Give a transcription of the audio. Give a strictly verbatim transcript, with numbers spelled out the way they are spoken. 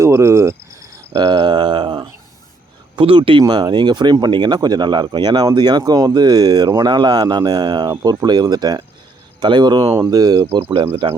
ஒரு புது டீமை நீங்கள் ஃப்ரேம் பண்ணிங்கன்னா கொஞ்சம் நல்லாயிருக்கும். ஏன்னா வந்து எனக்கும் வந்து ரொம்ப நாளாக நான் பொறுப்பில் இருந்துட்டேன், தலைவரும் வந்து பொறுப்பில் இருந்துட்டாங்க.